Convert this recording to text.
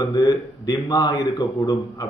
டிம்மாக இருக்கக்கூடும்.